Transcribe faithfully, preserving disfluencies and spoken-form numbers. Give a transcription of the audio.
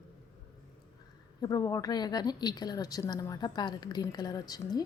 ఇప్పుడు వాటర్ వేయగానే ఈ కలర్ వచ్చిందనమాట, parrot green colour వచ్చింది.